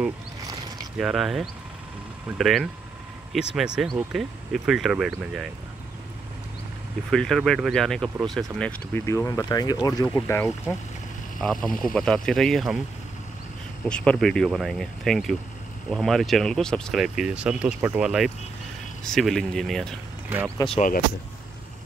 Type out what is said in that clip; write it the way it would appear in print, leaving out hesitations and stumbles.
जा रहा है ड्रेन, इसमें से होके ये फिल्टर बेड में जाएगा। ये फिल्टर बेड में जाने का प्रोसेस हम नेक्स्ट वीडियो में बताएंगे, और जो कुछ डाउट हो आप हमको बताते रहिए, हम उस पर वीडियो बनाएंगे। Thank you. और हमारे चैनल को सब्सक्राइब कीजिए। संतोष पटवा life civil engineer में आपका स्वागत है।